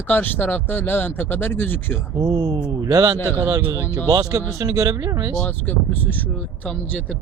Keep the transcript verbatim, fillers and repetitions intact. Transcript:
Karşı tarafta Levent'e kadar gözüküyor. Oo, Levent'e Levent, kadar gözüküyor. Boğaz ondan sonra Köprüsü'nü görebiliyor muyuz? Boğaz Köprüsü şu Çamlıca.